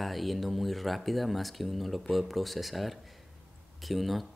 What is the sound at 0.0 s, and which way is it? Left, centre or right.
Speech, centre.